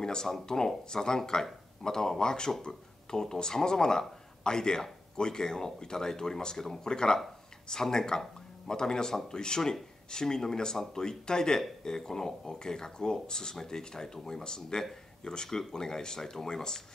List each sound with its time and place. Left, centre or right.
0.0 s speech: centre